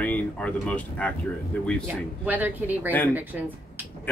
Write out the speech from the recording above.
Rain are the most accurate that we've seen. WeatherKitty rain predictions.